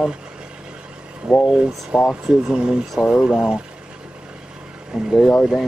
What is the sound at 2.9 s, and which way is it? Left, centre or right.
Speech, centre.